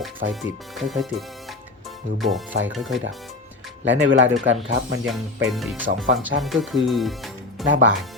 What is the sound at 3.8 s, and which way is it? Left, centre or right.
Speech, right.